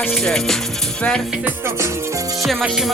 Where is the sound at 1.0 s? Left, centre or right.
Left.